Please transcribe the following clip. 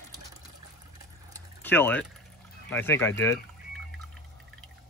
Kill it. I think I did.